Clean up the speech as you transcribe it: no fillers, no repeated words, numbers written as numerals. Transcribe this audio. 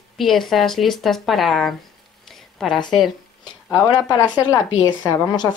Piezas listas para hacer. Ahora, para hacer la pieza, vamos a